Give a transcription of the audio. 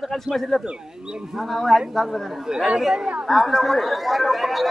কাল সময় ছিল তো। না, না, ওই আজকে থাকবে না।